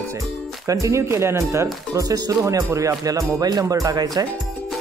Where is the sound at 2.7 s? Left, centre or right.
Right.